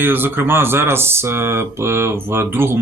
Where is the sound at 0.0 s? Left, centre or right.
Right.